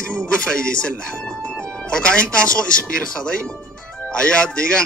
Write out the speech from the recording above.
Uga faa'iidaysan lahaa. Kolkaa intaasoo isbiirsaday ayaa deegaan.